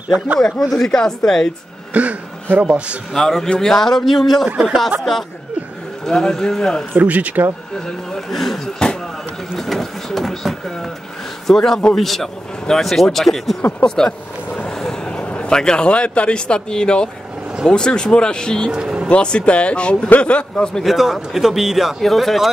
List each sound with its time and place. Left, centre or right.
0.6 s speech: centre
2.0 s a man's voice: right
3.1 s speech: centre
6.0 s speech: centre
6.9 s speech: right
7.7 s speech: centre
9.6 s vehicle: centre
11.4 s speech: centre
13.6 s speech: left
13.8 s vehicle: centre
14.7 s speech: centre
18.7 s speech: centre
19.0 s speech: left
20.8 s speech: centre